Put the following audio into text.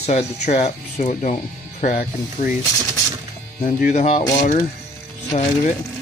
Inside the trap so it don't crack and freeze. Then do the hot water side of it.